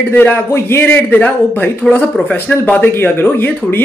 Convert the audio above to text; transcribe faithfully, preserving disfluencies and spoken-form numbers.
दे रहा है, वो ये रेट दे रहा है। ओ भाई थोड़ा सा प्रोफेशनल बातें किया करो, ये थोड़ी।